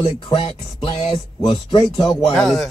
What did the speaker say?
Crack, splash. Well, Straight Talk Wireless.